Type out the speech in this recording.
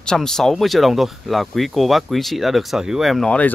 160 triệu đồng thôi là quý cô bác quý chị đã được sở hữu em nó đây.